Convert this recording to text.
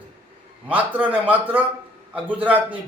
માત્ર ને માત્ર આ ગુજરાતની.